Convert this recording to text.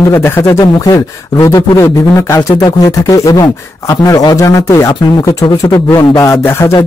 বন্ধুরা, দেখা যায় যে মুখের রোদে পুড়ে বিভিন্ন কালচে দাগ হয়ে থাকে এবং আপনার অজানাতে আপনার মুখে ছোট ছোট ব্রণ বা দেখা যায়।